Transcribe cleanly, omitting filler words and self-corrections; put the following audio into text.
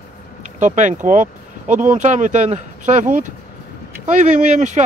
To pękło. Odłączamy ten przewód. No i wyjmujemy światło.